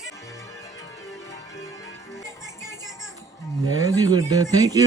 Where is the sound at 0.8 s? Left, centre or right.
Centre.